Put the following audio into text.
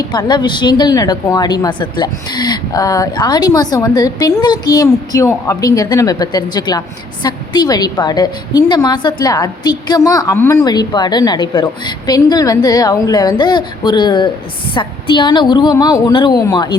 பல விஷயங்கள் நடக்கும் ஆடி மாதத்தில். ஆடி மாதம் வந்து பெண்களுக்கு ஏன் முக்கியம் அப்படிங்கிறத நம்ம இப்போ தெரிஞ்சுக்கலாம். சக்தி வழிபாடு இந்த மாதத்தில் அதிகமாக அம்மன் வழிபாடு நடைபெறும். பெண்கள் வந்து அவங்கள வந்து ஒரு சக்தியான உருவமாக உணர்வோமா.